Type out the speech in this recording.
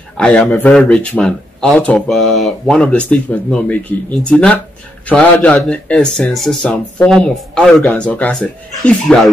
I am a very rich man, out of one of the statements no making. Nti na trial judge ne essence some form of arrogance. Ɔka sɛ if you are.